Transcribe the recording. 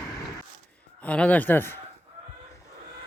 Arkadaşlar.